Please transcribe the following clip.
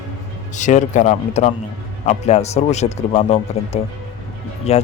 Share करा मित्रांनो आपल्या सर्व शेतकरी बांधवांपर्यंत. या.